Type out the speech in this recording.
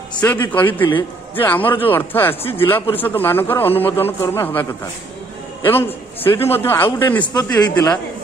ସେ ବି କହିଥିଲେ ଯେ ଆମର ଯେଉଁ ଅର୍ଥ ଆସିଛି ଜିଲ୍ଲା ପରିଷଦ ମାନଙ୍କର ଅନୁମୋଦନ କ୍ରମେ ହେବା କଥା। ଏବଂ ସେଇଠି ମଧ୍ୟ ଆଉ ଗୋଟେ ନିଷ୍ପତ୍ତି ହେଇଥିଲା।